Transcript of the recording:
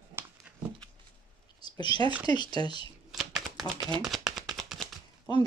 Es beschäftigt dich. Okay. Worum